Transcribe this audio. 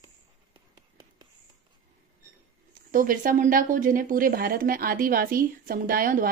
तो बिरसा मुंडा को, जिन्हें पूरे भारत में आदिवासी समुदायों द्वारा